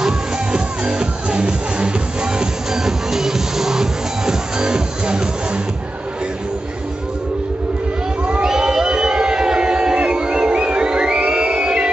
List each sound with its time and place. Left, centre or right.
0.0 s music: centre
8.3 s a sound: centre
11.1 s music: right